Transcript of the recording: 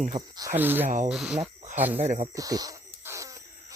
ครับคันยาวนับคันได้เลยครับที่ติด